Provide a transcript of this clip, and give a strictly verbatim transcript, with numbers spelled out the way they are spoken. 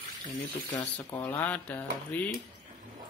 Ini tugas sekolah dari.